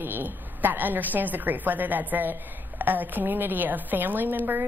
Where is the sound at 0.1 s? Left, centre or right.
Right.